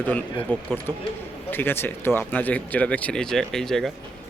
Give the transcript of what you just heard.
উপভোগ করতো, ঠিক আছে। তো আপনার যেটা দেখছেন এই জায়গা।